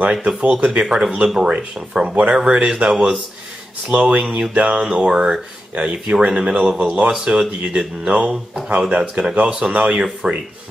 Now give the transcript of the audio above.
Right? The Fool could be a card of liberation from whatever it is that was slowing you down, or if you were in the middle of a lawsuit, you didn't know how that's going to go, so now you're free.